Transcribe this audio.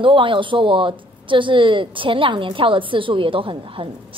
很多网友说我就是前2年跳的次数也都很。